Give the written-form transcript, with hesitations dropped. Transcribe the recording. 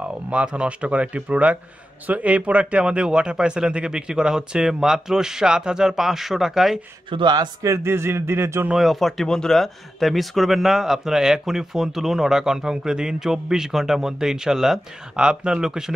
মাথা নষ্ট করা একটি প্রোডাক্ট। সো এই প্রোডাক্টটি আমাদের water price channel থেকে বিক্রি করা হচ্ছে মাত্র ৭,৫০০ টাকায়, শুধু আজকের দিনের জন্য এই অফারটি বন্ধুরা, তাই মিস করবেন না। আপনারা এখনই ফোন তুলুন, অর্ডার কনফার্ম করে দিন। ২৪ ঘন্টার মধ্যে ইনশাল্লাহ আপনার লোকেশনে।